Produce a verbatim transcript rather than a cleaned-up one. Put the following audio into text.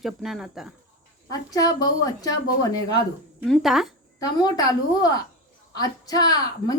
చెప్పినానత్త. అచ్చా బౌ అచ్చా బౌ అనే కాదు. అంతా టమోటాలు అచ్చా.